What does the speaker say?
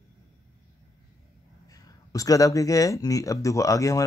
उसके बाद आपके क्या है, अब देखो आगे हमारा।